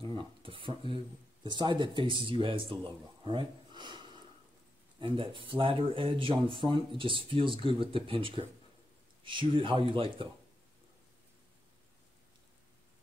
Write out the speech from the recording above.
I don't know. The front, the side that faces you has the logo, all right? And that flatter edge on front, it just feels good with the pinch grip. Shoot it how you like, though.